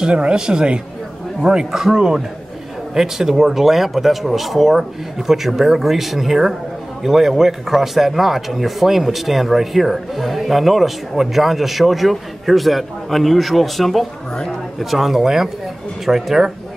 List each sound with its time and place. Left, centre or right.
0.0 s speech: centre